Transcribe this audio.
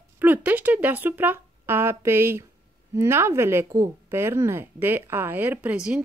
Plutește deasupra apei. Navele cu perne de aer prezintă